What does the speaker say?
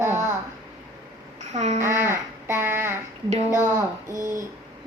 อา อาตา ดอ ดออี